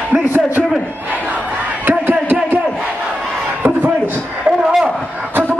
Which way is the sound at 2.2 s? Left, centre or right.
Right.